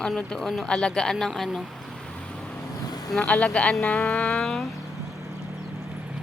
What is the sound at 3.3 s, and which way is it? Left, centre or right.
Speech, centre.